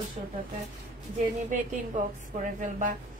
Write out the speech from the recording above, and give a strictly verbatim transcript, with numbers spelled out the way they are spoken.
টাকা। যে নিবে এটা ইনবক্স করে ফেলবা।